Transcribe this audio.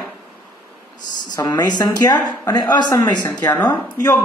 સમય સંખ્યા અને અસમય સંખ્યાનો યોગ.